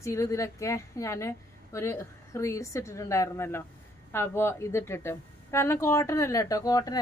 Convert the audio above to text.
ഇതിലൊക്കെ ഞാൻ ഒരു റീൽസ് ഇട്ടിട്ടുണ്ടായിരുന്നല്ലോ. അപ്പോൾ ഇതിട്ടിട്ട്, കാരണം കോട്ടൺ അല്ല കേട്ടോ, കോട്ടൺ.